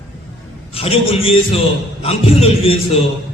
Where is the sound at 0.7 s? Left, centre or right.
Left.